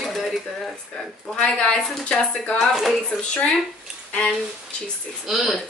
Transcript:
Good, you good, that's good. Well, hi guys, I'm Jessica. I'm eating some shrimp and cheesesteaks.